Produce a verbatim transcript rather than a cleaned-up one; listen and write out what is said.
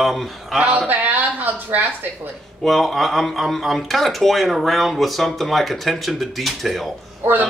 Um, I, How bad? How drastically? Well, I, I'm, I'm, I'm kind of toying around with something like attention to detail. Or the